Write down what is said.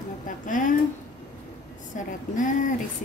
Napaka sarap na recipe.